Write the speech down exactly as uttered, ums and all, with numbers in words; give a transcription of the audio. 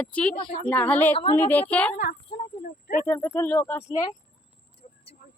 না হলে এক্ষুনি দেখে পেছন পেছন লোক আসলে।